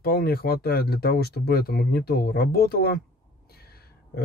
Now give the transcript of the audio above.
Вполне хватает для того, чтобы эта магнитола работала.